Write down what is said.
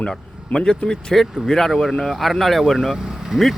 होणार. म्हणजे तुम्ही थेट विरारवरनं, अर्नाळ्यावरनं मी.